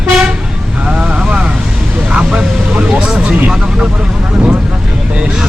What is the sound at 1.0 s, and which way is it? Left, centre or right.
Vehicle, right.